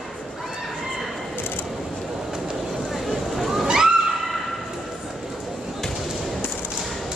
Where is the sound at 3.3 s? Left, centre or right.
Centre.